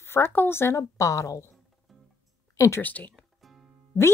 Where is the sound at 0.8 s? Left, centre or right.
Left.